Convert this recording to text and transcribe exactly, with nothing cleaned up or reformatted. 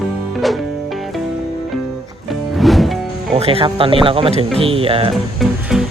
โอเคครับ ตอนนี้เราก็มาถึงที่เอ่อ